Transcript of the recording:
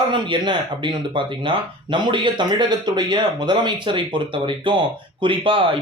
காரணம் என்ன அப்படின்னு வந்து பார்த்தீங்கன்னா, நம்முடைய தமிழகத்துடைய முதலமைச்சரை பொறுத்த வரைக்கும் குறிப்பா